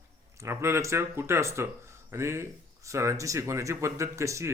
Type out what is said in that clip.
आपलं लक्ष कुठे असतं आणि सरांची शिकवण्याची पद्धत कशी आहे.